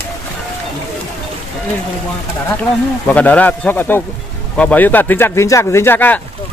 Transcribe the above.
Ini kudu buang ke darat lah. Bawa ke darat, sok atuh. Kok Bayu tah tincak tincak tincak, Kak.